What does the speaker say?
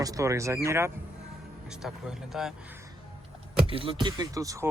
Просторий задній ряд. Ось так виглядає. Підлокітник тут схований.